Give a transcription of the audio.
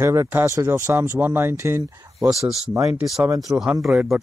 Favorite passage of Psalms 119, verses 97 through 100, but